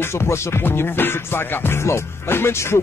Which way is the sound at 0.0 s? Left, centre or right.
Left.